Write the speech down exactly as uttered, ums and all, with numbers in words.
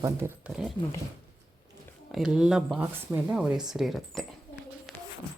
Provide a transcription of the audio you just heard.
ಬಂದಿರ್ತಾರೆ ನೋಡಿ. ಎಲ್ಲ ಬಾಕ್ಸ್ ಮೇಲೆ ಅವ್ರ ಹೆಸರಿರುತ್ತೆ.